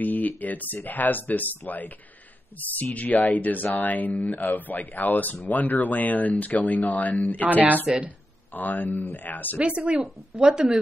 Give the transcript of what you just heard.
It has this like CGI design of like Alice in Wonderland going on. On acid. On acid. Basically, what the movie